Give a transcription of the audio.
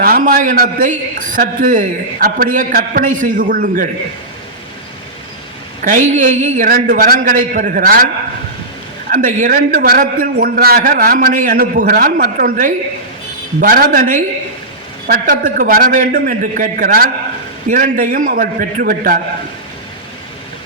ராமாயணத்தை சற்று அப்படியே கற்பனை செய்து கொள்ளுங்கள். கைகேயி 2 வரங்களை பெறுகிறாள். அந்த 2 வரத்தில் ஒன்றாக ராமனை அனுப்புகிறாள், மற்றொன்றை பரதனை பட்டத்துக்கு வர வேண்டும் என்று கேட்கிறாள். இரண்டையும் அவள் பெற்றுவிட்டாள்.